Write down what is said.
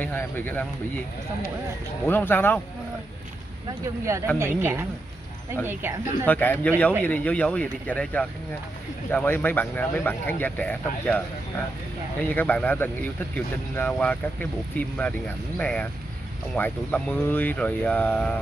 Em bị cái đang bị gì? Sổ mũi rồi. Mũi không sao đâu. Nói chung giờ đang nhạy anh miễn nhiễm. Cảm. Đang nhạy cảm. Thôi kệ em giấu giấu vậy đi, giấu giấu vậy đi, chờ đây cho mấy bạn khán giả trẻ trông chờ. Nếu như các bạn đã từng yêu thích Kiều Trinh qua các cái bộ phim điện ảnh nè, Ông ngoại tuổi 30 rồi.